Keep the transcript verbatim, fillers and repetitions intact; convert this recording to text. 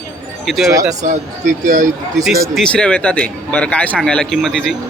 किती वेळ वेतात? सा- ती- त्या- तिसऱ्या तीस तिसऱ्या वेतात आहे. बरं, काय सांगायला किंमत तिची?